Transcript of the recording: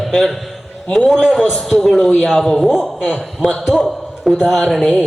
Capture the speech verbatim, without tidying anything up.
ಹೇಳು. ಮೂಲ ವಸ್ತುಗಳು ಯಾವುವು ಮತ್ತು ಉದಾಹರಣೆ.